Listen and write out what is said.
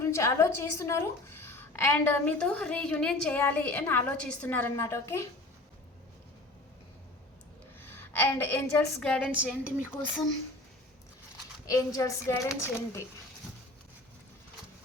గురించి ఆలోచిస్తున్నారు అండ్ మీతో రీయూనియన్ చేయాలి అని ఆలోచిస్తున్నారు అనమాట. Okay, and angels guidance ఏంటి మీకోసం? ఏంజల్స్ గైడెన్స్ ఏంటి?